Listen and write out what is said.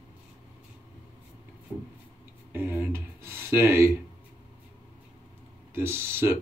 And say this